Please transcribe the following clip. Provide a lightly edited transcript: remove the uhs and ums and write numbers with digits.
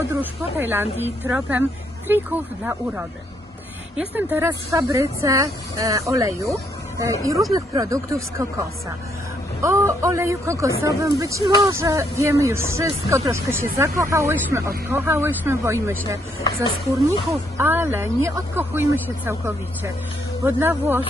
Podróż po Tajlandii tropem trików dla urody. Jestem teraz w fabryce oleju i różnych produktów z kokosa. O oleju kokosowym być może wiemy już wszystko, troszkę się zakochałyśmy, odkochałyśmy, boimy się zaskórników, ale nie odkochujmy się całkowicie, bo dla włosów